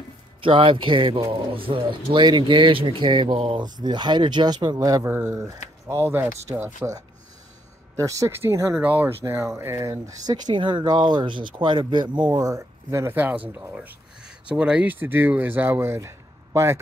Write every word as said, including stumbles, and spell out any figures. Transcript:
Drive cables, the blade engagement cables, the height adjustment lever, all that stuff. But they're sixteen hundred dollars now, and sixteen hundred dollars is quite a bit more than a thousand dollars. So what I used to do is I would buy a